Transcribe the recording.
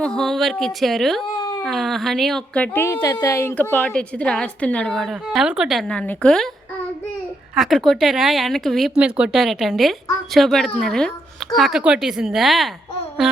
Homework ఇచ్చారు. Honey ఒక్కటి, తర్వాత ఇంకా పాట ఇచ్చింది, రాస్తున్నాడు వాడు. ఎవరు కొట్టారు నాన్న నీకు? అక్కడ కొట్టారా? వెనక్కి వీపు మీద కొట్టారటండి, చూపెడుతున్నారు. అక్క కొట్టేసిందా?